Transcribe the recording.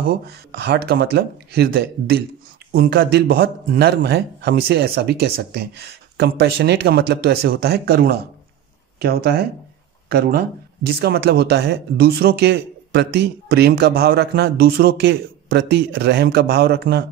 हो। हार्ट का मतलब हृदय, दिल। उनका दिल बहुत नर्म है, हम इसे ऐसा भी कह सकते हैं। कंपैशनेट का मतलब तो ऐसे होता है करुणा। क्या होता है? करुणा, जिसका मतलब होता है दूसरों के प्रति प्रेम का भाव रखना, दूसरों के प्रति रहम का भाव रखना।